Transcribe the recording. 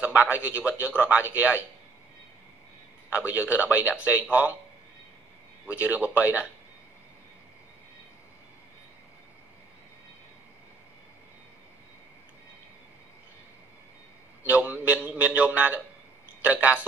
សម្បត្តិហើយ គឺជីវិតយើងគ្រាន់បើជាងគេហើយ។ ហើយបើយើងធ្វើដើម្បីអ្នកផ្សេងផង វាជារឿងប្រពៃណាស់។ ញោមមានញោមណាត្រូវការ?